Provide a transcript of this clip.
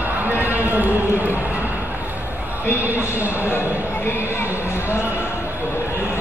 안내 아나운서 오른쪽입니다. KGC하고 KGC가.